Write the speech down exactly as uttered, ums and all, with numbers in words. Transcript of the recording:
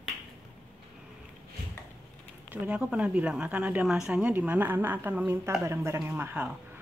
Sebenarnya aku pernah bilang akan ada masanya di mana anak akan meminta barang-barang yang mahal.